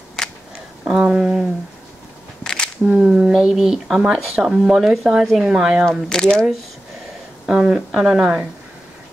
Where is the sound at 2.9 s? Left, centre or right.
Centre.